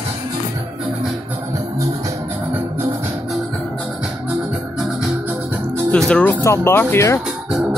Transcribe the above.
This is the rooftop bar here.